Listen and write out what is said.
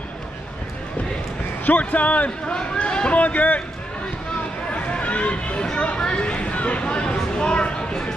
Short time. Come on, Garrett.